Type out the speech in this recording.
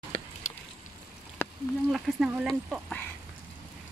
Ang lakas ng ulan po.